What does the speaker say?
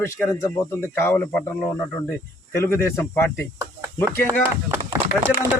ఆవిష్కరించబోతుంది కావలి పట్టణంలో ఉన్నటువంటి తెలుగుదేశం పార్టీ. ముఖ్యంగా ప్రజలందరూ.